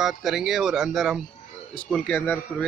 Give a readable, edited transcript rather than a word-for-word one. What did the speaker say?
बात करेंगे और अंदर हम स्कूल के अंदर प्रवेश।